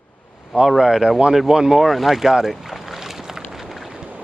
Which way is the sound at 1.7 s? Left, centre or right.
Centre.